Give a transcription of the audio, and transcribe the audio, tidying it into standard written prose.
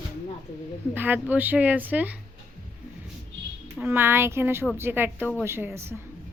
ভাত বসে গেছে, আর মা এখানে সবজি কাটতেও বসে গেছে।